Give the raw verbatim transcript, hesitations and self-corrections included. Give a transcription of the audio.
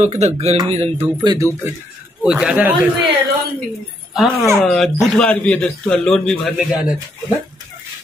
कितना गर्मी, एकदम धूप है धूप है, वो ज्यादा लोन भी है, लोन भी। हाँ, बुधवार भी है दोस्तों, लोन भी भरने जाना है ना।